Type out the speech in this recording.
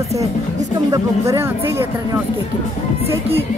Се, искам да благодаря на целия треньорски екип. Всеки